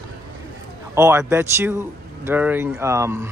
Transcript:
Oh, I bet you during